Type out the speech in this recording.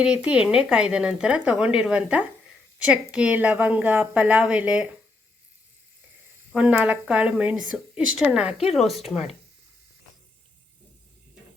ಈ ರೀತಿ ಎಣ್ಣೆ ಕಾಯ್ದ ನಂತರ ತೊಗೊಂಡಿರುವಂಥ ಚಕ್ಕೆ, ಲವಂಗ, ಪಲಾವ್ ಎಲೆ, ಒಂದು 4 ಕಾಳು ಮೆಣಸು ಇಷ್ಟನ್ನು ಹಾಕಿ ರೋಸ್ಟ್ ಮಾಡಿ.